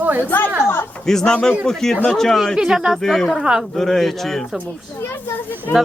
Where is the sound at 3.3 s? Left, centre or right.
Centre.